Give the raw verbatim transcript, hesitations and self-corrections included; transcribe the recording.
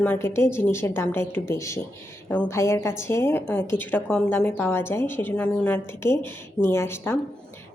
মার্কেটে জিনিসের দামটা একটু বেশি এবং ভাইয়ার কাছে কিছুটা কম দামে পাওয়া যায়, সেজন্য আমি ওনার থেকে নিয়ে আসতাম।